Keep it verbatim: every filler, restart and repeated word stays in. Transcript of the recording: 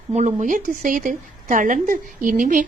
முழு முயற்சி செய்து தளர்ந்து இனிமேல்.